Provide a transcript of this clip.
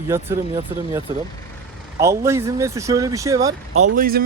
Yatırım, yatırım, yatırım. Allah izin verirse şöyle bir şey var. Allah izin